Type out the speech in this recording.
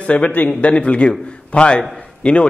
Everything, then it will give. Bhai, you know.